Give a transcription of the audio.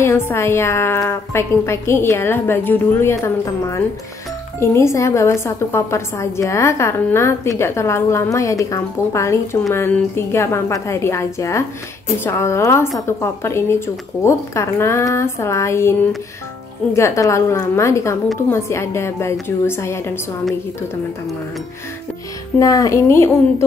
Yang saya packing-packing ialah baju dulu ya teman-teman. Ini saya bawa satu koper saja karena tidak terlalu lama ya di kampung, paling cuman 3-4 hari aja. Insya Allah satu koper ini cukup karena selain nggak terlalu lama di kampung tuh masih ada baju saya dan suami gitu teman-teman. Nah, ini untuk